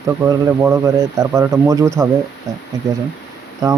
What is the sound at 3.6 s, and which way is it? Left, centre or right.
Speech, centre.